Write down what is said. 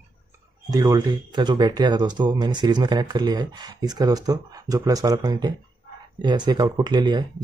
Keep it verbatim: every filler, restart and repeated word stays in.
डेढ़ वोल्ट का जो बैटरी था दोस्तों वो मैंने सीरीज़ में कनेक्ट कर लिया है। इसका दोस्तों जो प्लस वाला पॉइंट है ये ऐसे एक आउटपुट ले लिया है।